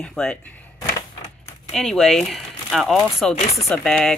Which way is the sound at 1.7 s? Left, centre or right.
Centre.